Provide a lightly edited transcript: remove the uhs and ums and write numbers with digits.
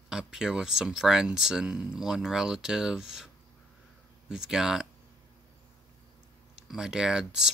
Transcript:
Up here with some friends and one relative. We've got my dad's